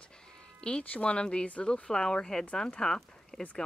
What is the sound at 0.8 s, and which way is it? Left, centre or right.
A woman's voice, left.